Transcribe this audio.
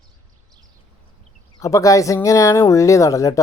അപ്പോൾ ഗായ്സ്, ഇങ്ങനെയാണ് ഉള്ളി നടൽ കേട്ടോ.